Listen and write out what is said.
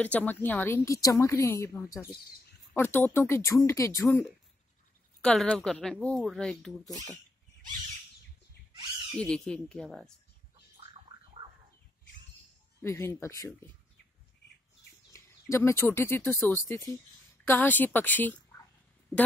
चमक नहीं आ रही, इनकी चमक रही है ये बहुत ज्यादा। और तोतों के झुंड के झुंड कलरव कर रहे हैं। वो उड़ रहा है एक दूर तोता। ये देखिए इनकी आवाज विभिन्न पक्षियों की। जब मैं छोटी थी तो सोचती थी काश ये पक्षी।